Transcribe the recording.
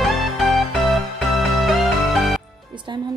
इस टाइम हम।